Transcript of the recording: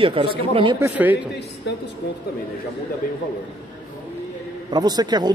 Cara, isso aqui pra mim é perfeito. 70 e tantos contos também, né? Já muda bem o valor. Pra você que é